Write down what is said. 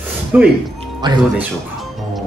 はい、どうでしょうか。